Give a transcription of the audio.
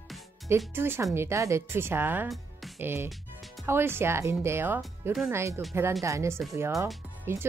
레투샤입니다. 레투샤. 예, 하월시아 아이인데요. 요런 아이도 베란다 안에서도요.